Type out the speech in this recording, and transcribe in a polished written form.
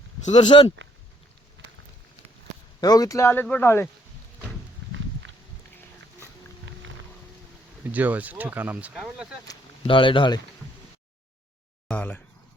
सुदर्शन, हे इथले आलेत बरं ढाळे. जेवायचं ठिकाण आमचं. ढाळे ढाळे आलाय.